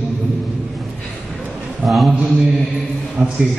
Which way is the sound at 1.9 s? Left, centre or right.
Centre.